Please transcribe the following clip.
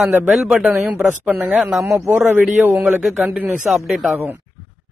அந்த பெல் பட்டனையும் பிரஸ் பண்ணுங்க. நம்ம போடுற வீடியோ உங்களுக்கு கண்டினியூஸா அப்டேட் ஆகும்.